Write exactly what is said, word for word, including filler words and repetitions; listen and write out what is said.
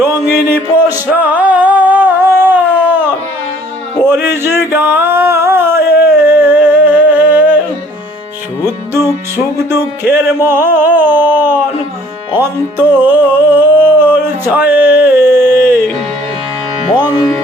রঙিনী পোশাক পরিস গায়ে, সুখ দুঃখ সুখ দুঃখের মন অন্তর ছায়ে মন।